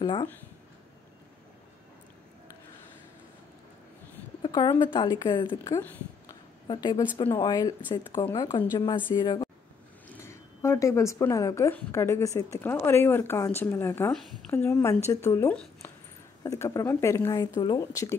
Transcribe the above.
இப்போ குழம்பு தாளிக்கிறதுக்கு ஒரு table spoon oil சேர்த்துக்கோங்க. கொஞ்சமாக சீரகம், ஒரு டேபிள் ஸ்பூன் அளவுக்கு கடுகு சேர்த்துக்கலாம். ஒரே ஒரு காஞ்ச மிளகாய், கொஞ்சம் மஞ்சத்தூளும் அதுக்கப்புறமா பெருங்காயத்தூளும் சிட்டி.